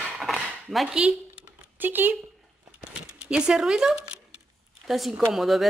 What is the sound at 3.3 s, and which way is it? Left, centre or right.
Speech, centre.